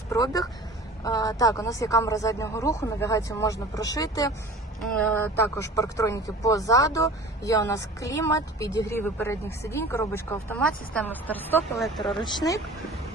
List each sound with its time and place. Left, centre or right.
0.1 s speech: centre
12.2 s speech: centre